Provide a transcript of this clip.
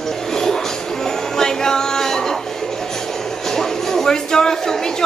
Oh my god. Where's Jorah? Show me.